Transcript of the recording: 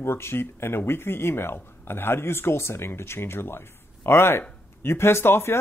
Worksheet, and a weekly email on how to use goal setting to change your life. All right, you pissed off yet?